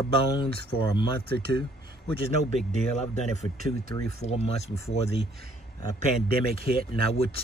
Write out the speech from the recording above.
Bones for a month or two, which is no big deal. I've done it for 2, 3, 4 months before the pandemic hit, and I would